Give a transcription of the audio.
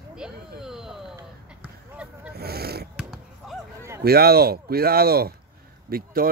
Cuidado, cuidado. Victoria.